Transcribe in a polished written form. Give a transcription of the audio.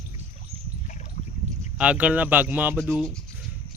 આગળના ભાગમાં આ બધું.